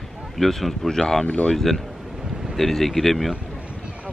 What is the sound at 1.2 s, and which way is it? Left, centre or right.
Speech, left.